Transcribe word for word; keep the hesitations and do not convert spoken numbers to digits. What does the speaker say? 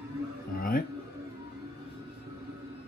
All right.